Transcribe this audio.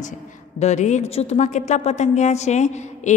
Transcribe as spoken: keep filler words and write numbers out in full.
છે. દરેક જૂથમાં કેટલા પતંગિયા છે?